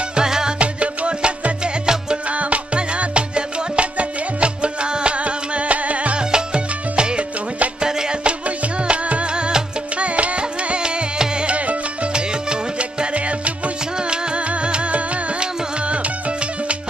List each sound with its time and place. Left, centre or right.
0.1 s music: right
0.6 s music: right
1.6 s music: right
2.3 s music: right
6.1 s music: right
12.1 s music: right
14.5 s music: right